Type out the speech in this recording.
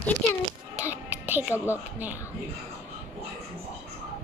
You can take a look now.